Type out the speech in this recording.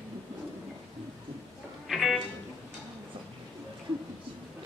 (no speech)